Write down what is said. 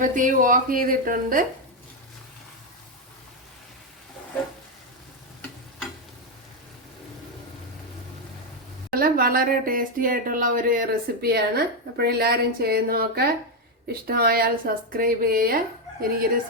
തീ ഓഫ് ചെയ്തിട്ടുണ്ട്. വളരെ ടേസ്റ്റി ആയിട്ടുള്ള ഒരു റെസിപ്പിയാണ്. അപ്പോഴെല്ലാവരും ചെയ്ത് നോക്കുക. ഇഷ്ടമായാൽ സബ്സ്ക്രൈബ് ചെയ്യുക. എനിക്കൊരു.